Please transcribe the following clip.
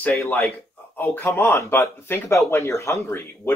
Say like, oh, come on, but think about when you're hungry.